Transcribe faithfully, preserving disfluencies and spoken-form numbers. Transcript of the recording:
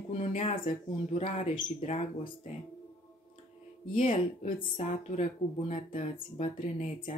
Încununează cu îndurare și dragoste. El îți satură cu bunătăți bătrânețea.